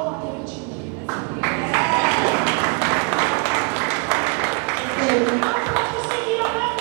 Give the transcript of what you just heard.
Apho.